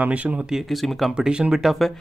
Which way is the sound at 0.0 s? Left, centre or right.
Right.